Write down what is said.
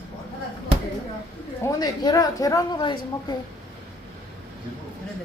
근데 계란 후라이 좀 할게.